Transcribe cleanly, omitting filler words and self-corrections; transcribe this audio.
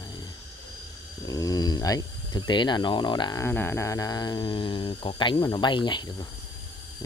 Đấy, thực tế là nó đã có cánh mà nó bay nhảy được rồi.